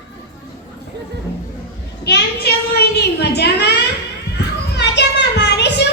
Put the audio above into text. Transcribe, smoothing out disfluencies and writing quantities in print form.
કેમ છે મોહિની, મજામાં? હું મજામાં. મારે શું?